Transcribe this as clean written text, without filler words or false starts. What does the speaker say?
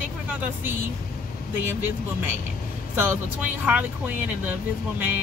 Think we're gonna go see The Invisible Man. So it's between Harley Quinn and The Invisible Man.